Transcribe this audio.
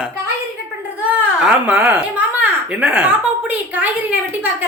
காய்கறி கட் பண்றதோ? ஆமா. ஏ மாமா. என்ன? பாப்பா புடி, காய்கறி நான் வெட்டி பாக்குறேன்.